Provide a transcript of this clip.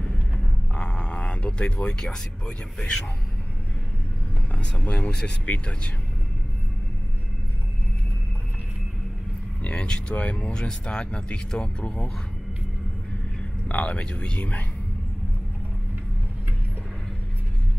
A do tej dvojky asi pôjdem pešo. Tam sa budem musieť spýtať. Neviem, či to aj môžem stáť na týchto pruhoch. No ale veď uvidíme.